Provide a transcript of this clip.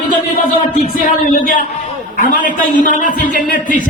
তো নির্বাচন ঠিকছে খালি হইল গিয়া আমার একটা ইমান আছে যে নেত্রী।